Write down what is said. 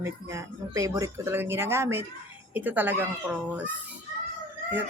Niya. Yung favorite ko talagang ginagamit, ito talagang cross. Ito.